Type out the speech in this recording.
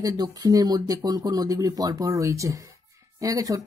দক্ষিণের মধ্যে কোন কোন নদীগুলি পরপর রয়েছে? এটাকে ছোট্ট।